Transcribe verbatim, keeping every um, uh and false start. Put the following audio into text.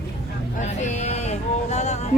โอเค เราเรา